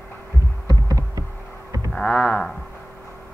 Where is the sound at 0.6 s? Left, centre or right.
Right.